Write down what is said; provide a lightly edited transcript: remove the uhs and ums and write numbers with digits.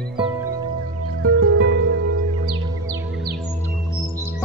(no speech)